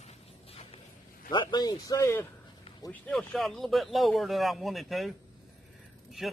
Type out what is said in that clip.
That being said, we still shot a little bit lower than I wanted to. Should